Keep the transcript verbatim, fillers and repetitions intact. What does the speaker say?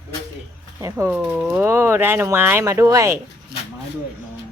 ดูสิ โอ้โห ได้หน่อไม้มาด้วย หน่อไม้ด้วยหน่อ